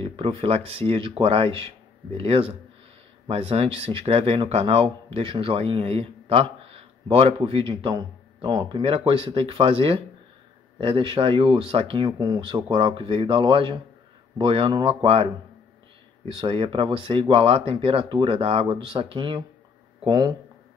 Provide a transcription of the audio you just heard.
Profilaxia de corais, beleza? Mas antes, se inscreve aí no canal, deixa um joinha aí, tá? Bora pro vídeo então. Então, ó, a primeira coisa que você tem que fazer é deixar aí o saquinho com o seu coral que veio da loja boiando no aquário. Isso aí é para você igualar a temperatura da água do saquinho com